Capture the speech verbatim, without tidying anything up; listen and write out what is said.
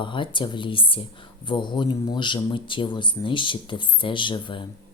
Багаття в лісі, вогонь може миттєво знищити все живе.